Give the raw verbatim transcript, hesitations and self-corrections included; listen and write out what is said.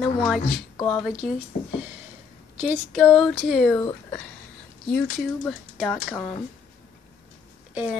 To watch Guava Juice, just go to youtube dot com and.